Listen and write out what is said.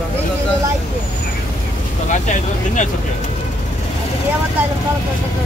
तो लाइट। तो लाइट।